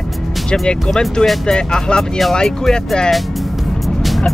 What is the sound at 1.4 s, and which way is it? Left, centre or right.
Speech, left.